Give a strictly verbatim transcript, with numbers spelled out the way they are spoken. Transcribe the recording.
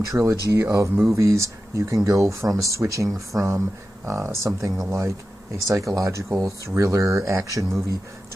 Trilogy of movies, you can go from switching from uh, something like a psychological thriller action movie.